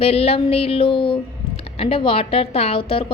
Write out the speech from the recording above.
బెల్లం నీళ్ళు అంటే వాటర్ తాగుతారు.